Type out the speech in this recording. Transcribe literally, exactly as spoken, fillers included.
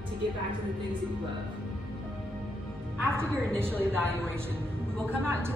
To get back to the things that you love. After your initial evaluation, we will come out to